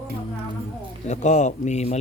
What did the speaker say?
แล้วก็มีมะ